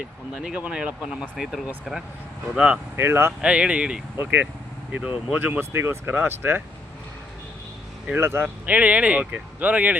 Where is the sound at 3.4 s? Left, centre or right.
Centre.